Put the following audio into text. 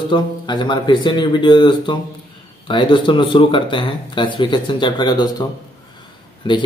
दोस्तों आज हमारा फिर से न्यू वीडियो है दोस्तों। तो आइए दोस्तों हम शुरू करते हैं क्लासिफिकेशन चैप्टर का। दोस्तों देखिए।